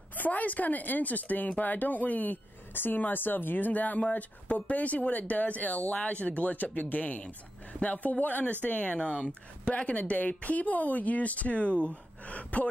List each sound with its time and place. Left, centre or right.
0.1 s speech: left
2.7 s speech: left
11.9 s gasp: left